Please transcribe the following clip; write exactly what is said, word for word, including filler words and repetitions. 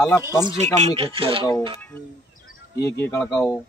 तालाब कम से कम एक हेक्टेयर का हो, एक एकड़ का हो।